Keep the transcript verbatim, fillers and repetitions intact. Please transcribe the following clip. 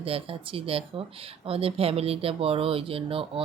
দেখাচ্ছি। দেখো, আমাদের ফ্যামিলিটা বড়, ওই জন্য।